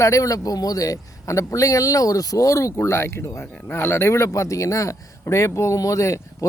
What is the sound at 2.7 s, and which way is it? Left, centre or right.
Speech, left.